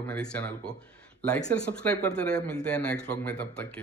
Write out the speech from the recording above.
मेरे इस चैनल को लाइक से सब्सक्राइब करते रहे। मिलते हैं नेक्स्ट व्लॉग में, तब तक के।